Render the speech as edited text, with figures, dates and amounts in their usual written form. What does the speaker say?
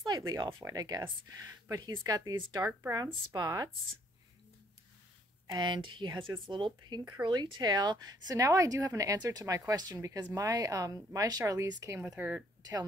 Slightly off-white, I guess. But he's got these dark brown spots. And he has his little pink curly tail. So now I do have an answer to my question, because my Charlize came with her tail